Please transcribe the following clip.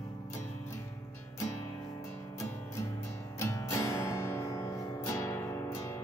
(no speech)